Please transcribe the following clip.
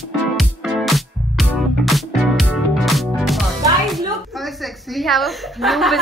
Guys, look. Hi, sexy. We have a new